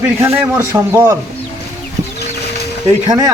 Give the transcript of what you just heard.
পীরখানে মোর সম্বল, এইখানে।